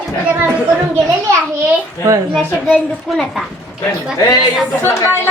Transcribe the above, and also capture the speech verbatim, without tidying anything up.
पूजा मामी करून गेलेली आहे. तिला शब्दांनी दुखू नका. सुनबाईला.